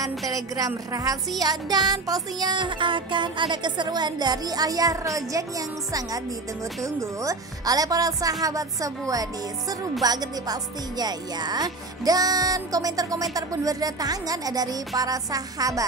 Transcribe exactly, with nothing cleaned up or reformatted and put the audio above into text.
Telegram rahasia, dan pastinya akan ada keseruan dari Ayah Rojek yang sangat ditunggu-tunggu oleh para sahabat semua nih. Seru banget nih pastinya ya. Dan komentar-komentar pun berdatangan dari para sahabat.